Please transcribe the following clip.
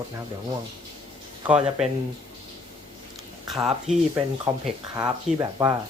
นะครับ เดี๋ยวง่วง ก็จะเป็น carb ที่เป็น complex carb ที่แบบว่า